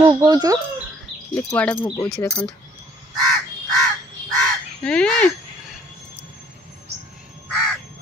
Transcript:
ଭୋଗଉଛୁ, କୁଆଡ଼େ ଭୋଗଉଛି ଦେଖନ୍ତୁ।